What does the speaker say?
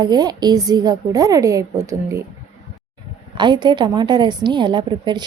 అలాగే ఈజీగా కూడా రెడీ అయిపోతుంది. అయితే టమాటా రైస్ని ఎలా ప్రిపేర్